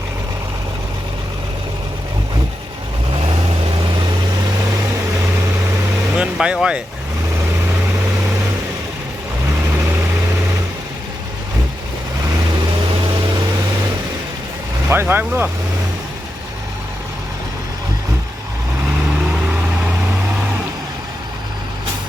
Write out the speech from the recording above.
เหมือนใบอ้อย ถอยถอยมึงดู